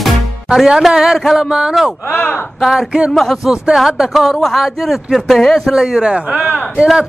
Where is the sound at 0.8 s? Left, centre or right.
Centre.